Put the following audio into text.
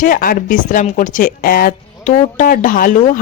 আর বিশ্রাম করছে। এতটা ঢালু।